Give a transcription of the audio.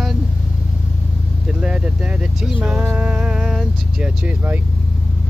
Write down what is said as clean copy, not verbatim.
T-Man. Yeah, cheers, mate.